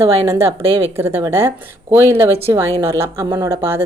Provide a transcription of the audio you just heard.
வாங்கிட்டு வந்து அப்படியே வைக்கிறத விட கோயிலில் வச்சு வாங்கின்னு வரலாம். அம்மனோட பாத.